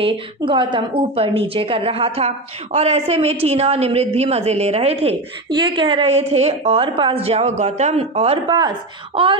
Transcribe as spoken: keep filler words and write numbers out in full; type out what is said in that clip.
गौतम ऊपर नीचे कर रहा था और ऐसे में टीना और निमृत भी मजे ले रहे थे। ये कह रहे थे और पास जाओ गौतम, और पास, और।